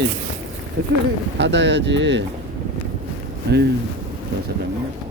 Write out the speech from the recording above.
받아야지. 에휴, 저 사람이.